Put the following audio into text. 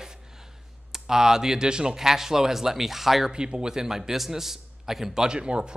The additional cash flow has let me hire people within my business. I can budget more